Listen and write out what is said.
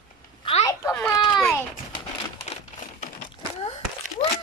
I mine.